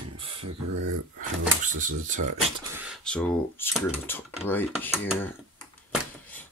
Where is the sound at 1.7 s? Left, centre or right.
Right.